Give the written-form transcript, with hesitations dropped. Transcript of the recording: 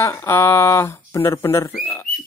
benar-benar.